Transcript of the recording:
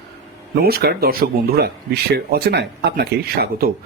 নমস্কার দর্শক বন্ধুরা, বিশ্বের অচেনায় আপনাকে স্বাগত।